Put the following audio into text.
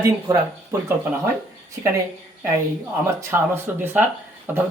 করার পরিকল্পনা হয়। সেখানে এই আমার শ্রদ্ধেয় স্যার অধ্যাপক।